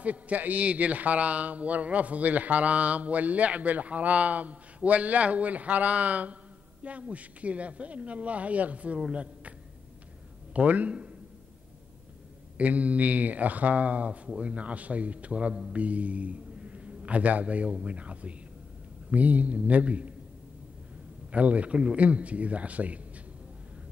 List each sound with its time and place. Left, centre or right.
0.0 s a man's voice: right
10.5 s a man's voice: right
12.5 s a man's voice: right
21.3 s a man's voice: right